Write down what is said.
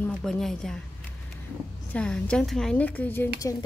មកវិញហើយចា។ ចាអញ្ចឹងថ្ងៃនេះគឺយើងចេញ។